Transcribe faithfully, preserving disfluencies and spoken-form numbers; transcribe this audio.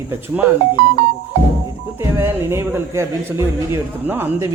இப்போ சும்மா அன்றைக்கி நம்மளுக்கு எதுக்கும் தேவை நினைவுகளுக்கு அப்படின்னு சொல்லி ஒரு வீடியோ எடுத்திருந்தோம். அந்த.